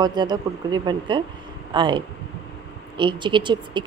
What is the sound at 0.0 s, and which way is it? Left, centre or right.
A woman's voice, centre.